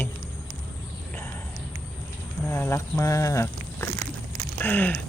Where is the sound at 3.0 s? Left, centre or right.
Left.